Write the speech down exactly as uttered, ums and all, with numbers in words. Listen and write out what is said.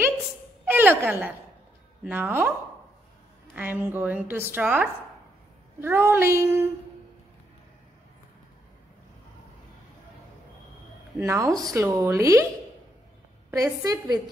It's yellow color. Now I am going to start rolling. Now slowly press it with